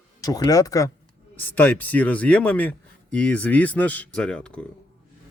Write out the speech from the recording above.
Шухлядка з Type-C роз'ємами і, звісно ж, зарядкою.